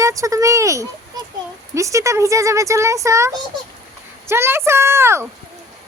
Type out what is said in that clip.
যাচ্ছ তুমি? বৃষ্টিতে ভিজে যাবে, চলে এসো, চলে এসো।